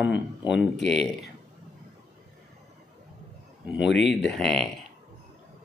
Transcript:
हम उनके मुरीद हैं।